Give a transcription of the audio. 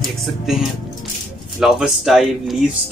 देख सकते हैं flowers type, leaves.